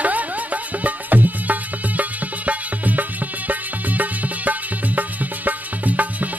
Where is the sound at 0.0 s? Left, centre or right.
Right.